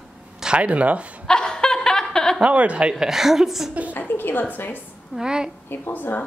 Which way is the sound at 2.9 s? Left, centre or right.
Centre.